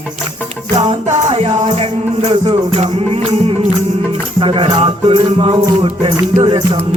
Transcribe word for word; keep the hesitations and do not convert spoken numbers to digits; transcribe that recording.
ഭ്രാന്തായാലെന്തു സുഖം, സകറാത്തുൽ മൗത്തെന്തു രസം.